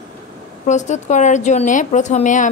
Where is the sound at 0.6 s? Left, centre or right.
Left.